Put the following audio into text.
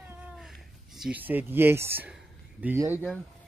She said yes. Diego.